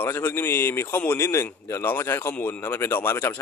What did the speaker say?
ราชพฤกษ์นี่มีข้อมูลนิดหนึ่งเดี๋ยวน้องก็จะให้ข้อมูลนะมันเป็นดอกไม้ประจำชาติ